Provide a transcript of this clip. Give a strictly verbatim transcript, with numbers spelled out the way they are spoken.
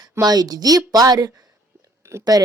Мають дві пари.